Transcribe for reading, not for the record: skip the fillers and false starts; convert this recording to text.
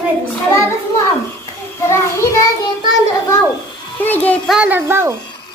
شباب اسمعوا، ترى هنا قاعد يطالع ضوء، هنا قاعد يطالع ضوء.